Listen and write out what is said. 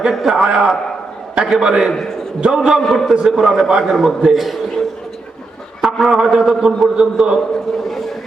একটা আয়াত একেবারে জলজল করতেছে কোরআনে পাকের মধ্যে। আপনারা হয়তো এতক্ষণ পর্যন্ত।